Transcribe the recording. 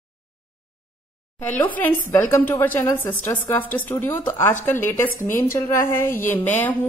Hello friends, welcome to our channel Sisters Craft Studio. तो आजकल latest meme चल रहा है, ये मैं हूँ।